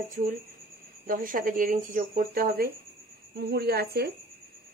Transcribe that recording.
ঝুল 10-এর সাথে 1.5 ইঞ্চি যোগ করতে হবে। মুহুরি আছে।